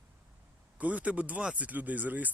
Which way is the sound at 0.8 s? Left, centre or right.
Right.